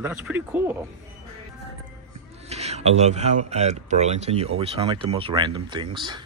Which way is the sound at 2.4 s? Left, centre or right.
Right.